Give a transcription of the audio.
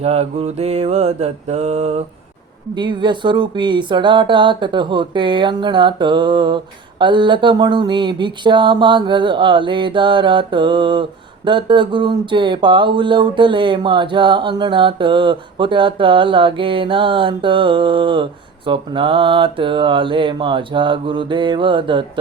गुरुदेव दत्त. दिव्य स्वरूपी सडा टाकत होते अंगणात, अल्लक म्हणून भिक्षा मागत आले दारात. दत्तगुरूंचे पाऊल उठले माझ्या अंगणात, होत्याचा लागे अंत. स्वप्नात आले माझ्या गुरुदेव दत्त.